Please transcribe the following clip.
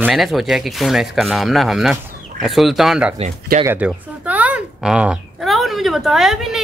मैंने सोचा कि क्यों ना इसका नाम ना हम ना सुल्तान रख दें, क्या कहते हो? सुल्तान? हाँ। राहुल मुझे बताया भी नहीं।